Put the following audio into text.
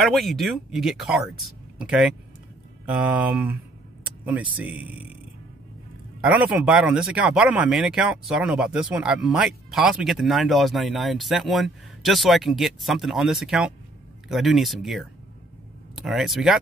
Matter what you do, you get cards. Okay. Let me see. I don't know if I'm gonna buy it on this account. I bought it on my main account, so I don't know about this one. I might possibly get the $9.99 one just so I can get something on this account because I do need some gear. All right, so we got